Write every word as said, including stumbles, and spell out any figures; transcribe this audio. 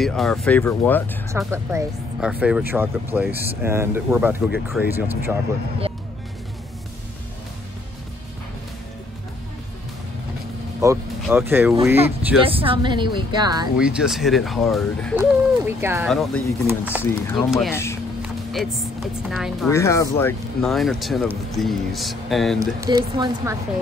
Our favorite what? Chocolate place. Our favorite chocolate place, and we're about to go get crazy on some chocolate. Yeah. Okay, we just... Guess how many we got. We just hit it hard. Ooh, we got... I don't think you can even see how much. Can't. It's, it's nine bars. We have like nine or ten of these, and... This one's my favorite.